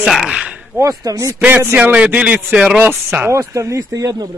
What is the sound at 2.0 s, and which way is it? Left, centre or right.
Speech, centre.